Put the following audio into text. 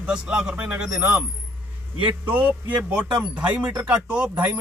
10 लाख रुपए नगद इनाम। ये टॉप, ये बॉटम, 2.5 मीटर का टॉप, 2.5।